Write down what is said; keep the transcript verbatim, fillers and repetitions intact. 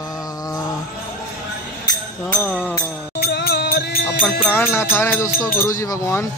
अपन प्राणनाथ आ रहे हैं दोस्तों, गुरुजी भगवान।